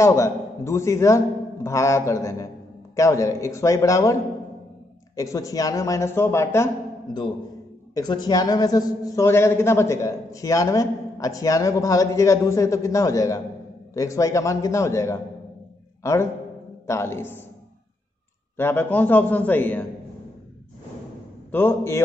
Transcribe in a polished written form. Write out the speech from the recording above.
होगा, दूसरी इधर भागा कर देंगे, क्या हो जाएगा XY बराबर 196 माइनस 100 बाटा 2। 196 में से 100 जाएगा तो कितना बचेगा 96, और 96 को भागा दीजिएगा 2 से तो कितना हो जाएगा, तो XY का मान कितना हो जाएगा 48। तो यहाँ पर कौन सा ऑप्शन सही है, तो ए।